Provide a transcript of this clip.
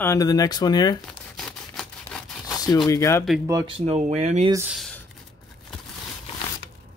On to the next one here. See what we got. Big bucks, no whammies.